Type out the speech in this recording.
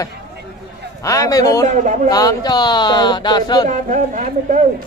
24-8 cho Đà Sơn.